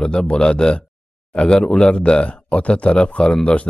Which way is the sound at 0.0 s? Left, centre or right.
Left.